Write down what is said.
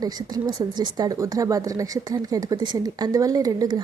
నక్షత్రంలో సంచరిస్తాడు. ఉత్తరాభాద్ర నక్షత్రానికి అధిపతి శని. అందువల్ల ఈ రెండు